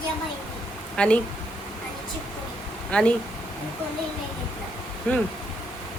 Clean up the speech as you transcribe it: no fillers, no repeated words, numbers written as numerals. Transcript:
आणि? आणि चिपुडी. आणि? आणि कोणी नाही घेतलं.